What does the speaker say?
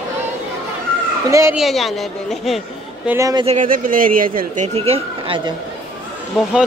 Play area जाना है पहले। पहले हम ऐसे करते हैं, प्ले एरिया चलते हैं, ठीक है? आ जाओ। बहुत।